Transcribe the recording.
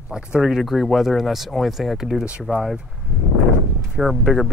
Like 30-degree weather, and that's the only thing I could do to survive. And if you're a bigger